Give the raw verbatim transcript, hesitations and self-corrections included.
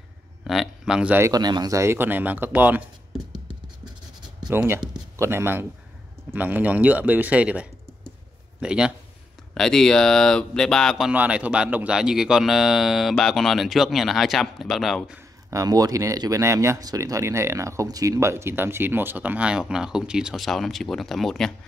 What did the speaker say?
Đấy, màng giấy, con này màng giấy, con này màng carbon. Đúng không nhỉ? Con này màng màng màng nhựa pê vê xê thì phải. Đấy nhá. Đấy thì uh, đây ba con loa này thôi bán đồng giá như cái con uh, ba con loa lần trước nha, là hai trăm. Để bác nào uh, mua thì liên hệ cho bên em nhé. Số điện thoại liên hệ là không chín bảy chín tám chín một sáu tám hai hoặc là không chín sáu sáu năm chín bốn năm tám một nhé.